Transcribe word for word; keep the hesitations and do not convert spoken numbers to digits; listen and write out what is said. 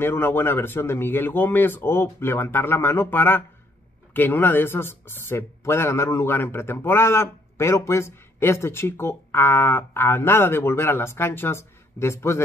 Una buena versión de Miguel Gómez o levantar la mano para que en una de esas se pueda ganar un lugar en pretemporada. Pero pues este chico a, a nada de volver a las canchas después de